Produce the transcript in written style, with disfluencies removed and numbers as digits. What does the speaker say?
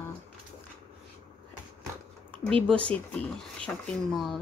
VivoCity Shopping Mall.